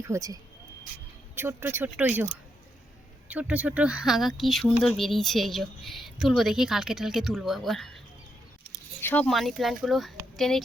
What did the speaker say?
হয়েছে ছোট্ট ছোট্ট, এই যে ছোট্ট ছোট্ট আগা কি সুন্দর বেরিয়েছে। এই যে তুলবো দেখি, কালকে টালকে তুলবো একবার। সব মানি প্ল্যান্টগুলো টেনে।